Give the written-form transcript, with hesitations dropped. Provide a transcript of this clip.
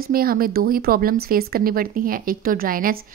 इसमें हमें दो ही प्रॉब्लम्स फेस करनी पड़ती हैं, एक तो ड्राइनेस।